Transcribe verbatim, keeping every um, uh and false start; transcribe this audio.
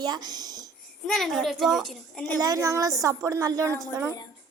ഇന്നലെ എന്നോട് ഒരുത്തൻ അപ്പോൾ ചോദിച്ചിരുന്നു, എന്നെ എല്ലാവരും ഞങ്ങളെ സപ്പോർട്ട് നല്ലോണം ചെയ്യണം.